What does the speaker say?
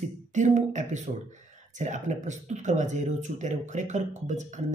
70મું episode જ્યારે આપને પ્રસ્તુત કરવા જઈ રહ્યો છું ત્યારે હું ખરેખર ખૂબ જ આનંદ.